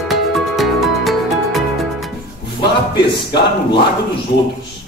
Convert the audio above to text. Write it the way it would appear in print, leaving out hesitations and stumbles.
Vá pescar no lago dos outros.